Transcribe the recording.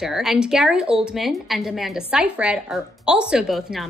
And Gary Oldman and Amanda Seyfried are also both nominated.